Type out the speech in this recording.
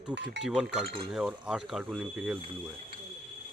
251 cartoon है और 8 cartoon imperial blue है।